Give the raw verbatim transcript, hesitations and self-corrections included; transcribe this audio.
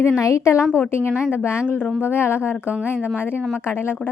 இது நைட்டெல்லாம் போட்டிங்கன்னா இந்த பேங்கிள் ரொம்பவே அழகாக இருக்குங்க. இந்த மாதிரி நம்ம கடையில் கூட.